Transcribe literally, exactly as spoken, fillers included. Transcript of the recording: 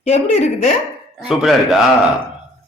எப்படி இருக்குது? சூப்பரா இருக்கா?